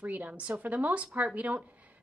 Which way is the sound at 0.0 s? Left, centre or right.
Right.